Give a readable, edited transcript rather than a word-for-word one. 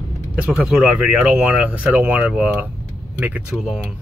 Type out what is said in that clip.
This will conclude our video. I don't want to make it too long.